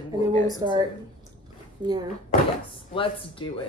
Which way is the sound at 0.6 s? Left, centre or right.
Centre.